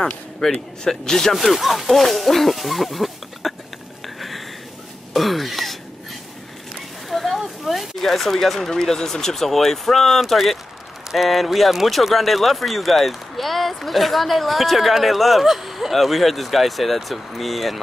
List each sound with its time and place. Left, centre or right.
0.4 s speech: centre
1.3 s speech: centre
5.1 s speech: centre
7.1 s a sound: centre
8.0 s speech: centre